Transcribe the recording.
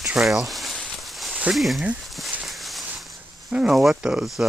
Trail. Pretty in here. I don't know what those